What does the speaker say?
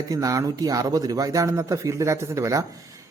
460 രൂപ. ഇതാണ് ഇന്നത്തെ ഫീൽഡ് ലാറ്റസിന്റെ വില.